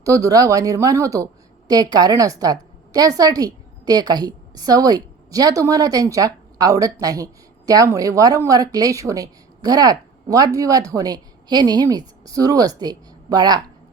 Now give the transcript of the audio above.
तो दुरावा निर्माण होतो ते कारण असतात. त्यासाठी ते काही सवयी ज्या तुम्हाला त्यांच्या आवडत नाही, त्यामुळे वारंवार क्लेश होणे, घरात वादविवाद होणे हे नेहमीच सुरू असते. बाळा.